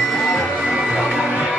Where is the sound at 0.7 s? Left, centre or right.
Centre.